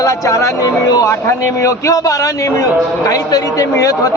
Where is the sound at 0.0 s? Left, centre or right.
Left.